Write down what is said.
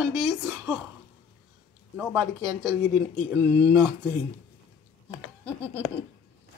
And these, nobody can tell you didn't eat nothing.